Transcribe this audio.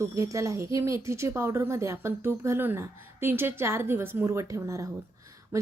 तूप घेतलेलं आहे. ही मेथीची पावडरमध्ये आपण तूप घालून ना 3 ते 4 दिवस मुरवत ठेवणार आहोत.